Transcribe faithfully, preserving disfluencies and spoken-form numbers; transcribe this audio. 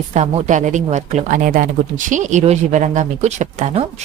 ఇస్తాము టైలరింగ్ వర్క్లో అనే దాని గురించి ఈరోజు వివరంగా మీకు చెప్తాను.